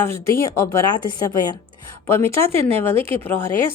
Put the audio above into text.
Завжди обирати себе, помічати невеликий прогрес.